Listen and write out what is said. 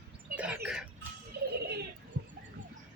Так.